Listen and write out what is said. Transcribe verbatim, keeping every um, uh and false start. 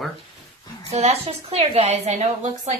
So that's just clear, guys. I know it looks like